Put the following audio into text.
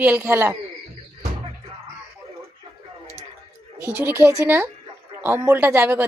খেলা। খিচুড়ি খেয়েছি না, অম্বলটা যাবে।